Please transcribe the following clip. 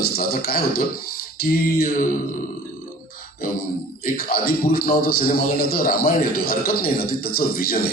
असतं. आता काय होतं की एक आदिपुरुष नावाचा सिनेमा आला, आता रामायण येतोय, हरकत नाही ना, ते त्याचं विजन आहे.